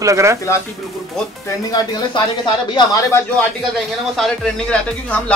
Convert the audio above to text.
लग रहा है। क्लासी बिल्कुल, बहुत ट्रेंडिंग आर्टिकल है सारे के सारे भैया। हमारे पास जो आर्टिकल रहेंगे ना वो सारे ट्रेंडिंग रहते हैं, क्योंकि हम।